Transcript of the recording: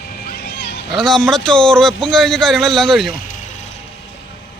അവിടെ നമ്മുടെ ചോറ് വെപ്പും കഴിഞ്ഞ് കാര്യങ്ങളെല്ലാം കഴിഞ്ഞു.